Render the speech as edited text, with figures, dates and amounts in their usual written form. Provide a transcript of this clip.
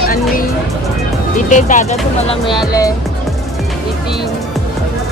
अन्वी, इथे दादा तुम्हाला मिळालंय, नितीन.